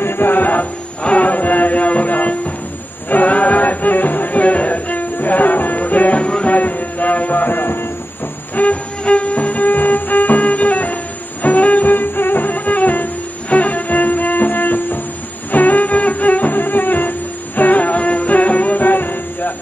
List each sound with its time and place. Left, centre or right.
0.0 s music: left
8.5 s music: left